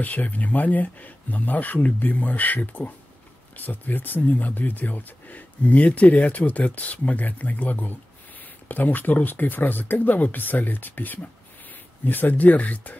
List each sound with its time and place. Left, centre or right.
0.0 s speech: left